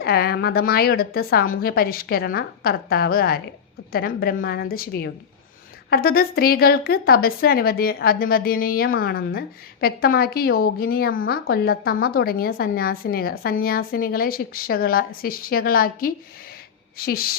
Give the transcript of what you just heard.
മതമായി എടുത്ത് സാമൂഹ്യ പരിഷ്കരണ കർത്താവ് ആര്? ഉത്തരം ബ്രഹ്മാനന്ദ ശിവയോഗി. അടുത്തത് സ്ത്രീകൾക്ക് തപസ് അനുവദനീയമാണെന്ന് വ്യക്തമാക്കി യോഗിനിയമ്മ, കൊല്ലത്തമ്മ തുടങ്ങിയ സന്യാസിനികളെ ശിഷ്യകളാക്കി.